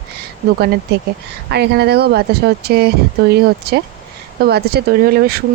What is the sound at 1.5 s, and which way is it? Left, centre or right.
Speech, right.